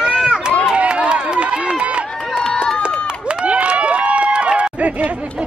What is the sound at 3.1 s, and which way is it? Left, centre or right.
Crowd, right.